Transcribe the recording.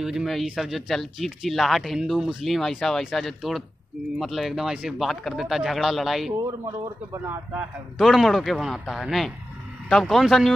में ये सब जो चल चीख चिल्लाहट, हिंदू मुस्लिम ऐसा वैसा जो तोड़, मतलब एकदम ऐसे बात कर देता है, झगड़ा लड़ाई। तोड़ मरोड़ के बनाता है। तोड़ मरोड़ के बनाता है। नहीं, तब कौन सा न्यूज?